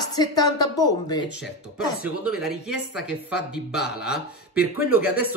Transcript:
70 bombe. E certo, però secondo me la richiesta che fa Dybala, per quello che adesso